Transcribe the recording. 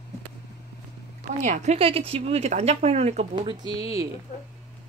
건이야. 그러니까 이렇게 집을 이렇게 난장판 해놓으니까 모르지.